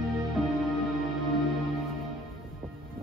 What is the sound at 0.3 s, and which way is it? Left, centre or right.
Music, centre.